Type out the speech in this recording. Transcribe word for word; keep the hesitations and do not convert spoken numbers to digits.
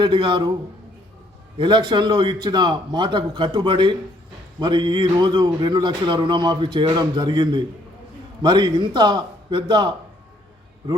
రెడ్డి గారు ఎలక్షన్లో ఇచ్చిన మాటకు కట్టుబడి మరి ఈరోజు రెండు లక్షల రుణమాఫీ చేయడం జరిగింది. మరి ఇంత పెద్ద.